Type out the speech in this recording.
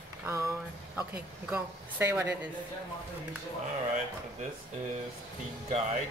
Oh, okay, go. Say what it is. Alright, so this is the guide.